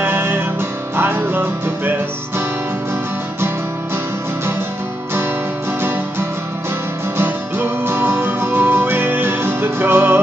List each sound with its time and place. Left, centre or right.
0.0 s music: right
5.8 s music: right